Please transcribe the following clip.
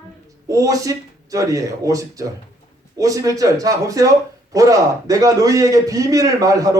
50절이에요. 50절. 51절. 자, 보세요. 보라, 내가 너희에게 비밀을 말하노니.